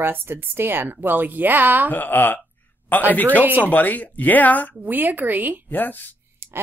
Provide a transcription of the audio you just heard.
Arrested Stan. Well, yeah. If he killed somebody, yeah. We agree. Yes.